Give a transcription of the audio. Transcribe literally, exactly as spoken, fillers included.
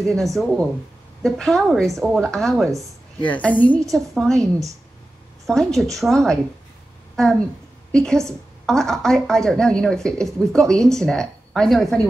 Within us all. The power is all ours. Yes. And you need to find, find your tribe. Um, because I, I, I don't know, you know, if, it, if we've got the internet, I know if anyone